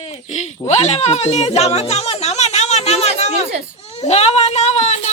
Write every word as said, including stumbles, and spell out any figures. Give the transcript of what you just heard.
ওলে বাবালে, জামা জামা নামা নামা নামা নামা নামা নামা।